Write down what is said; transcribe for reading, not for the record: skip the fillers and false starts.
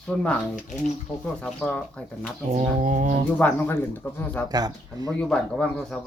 ส่วนมากนี่ผมพกโทรศัพท์บ่ค่อยถนัดจังซี่นะ โอ้ คันอยู่บ้านมันค่อยเล่นกับโทรศัพท์ ครับ คันบ่อยู่บ้านก็วางโทรศัพท์